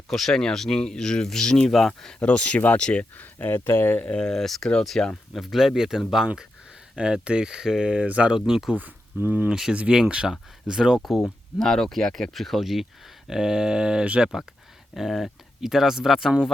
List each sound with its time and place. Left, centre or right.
0.1 s speech: centre
2.2 s speech: left
3.2 s speech: left
4.1 s speech: centre
5.4 s speech: centre
6.9 s speech: centre
8.0 s speech: right
8.3 s speech: centre
9.2 s speech: right
9.7 s speech: right
10.7 s speech: centre
11.0 s speech: centre
14.0 s speech: right
14.9 s speech: centre